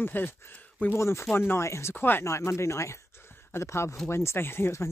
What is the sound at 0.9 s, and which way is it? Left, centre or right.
Speech, left.